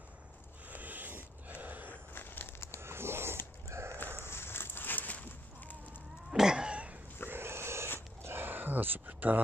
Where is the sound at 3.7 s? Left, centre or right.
Right.